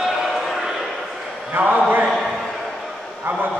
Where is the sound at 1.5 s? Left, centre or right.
Right.